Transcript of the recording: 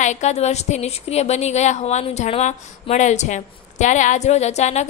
એકાદ વર્ષથી નિષ્ક્રિય બની ગયા હોવાનું જાણવા મળેલ છે. ત્યારે આજરોજ અચાનક.